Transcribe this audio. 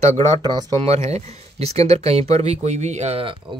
तगड़ा ट्रांसफार्मर है, जिसके अंदर कहीं पर भी कोई भी